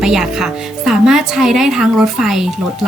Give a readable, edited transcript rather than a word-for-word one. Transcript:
ประหยัดค่ะ สามารถใช้ได้ทั้งรถไฟรถ